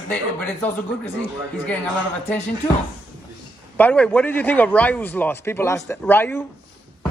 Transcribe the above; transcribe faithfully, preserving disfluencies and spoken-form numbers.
They, but it's also good because he, he's getting a lot of attention too. By the way, what did you think of Ryu's loss? People asked that. Ryu?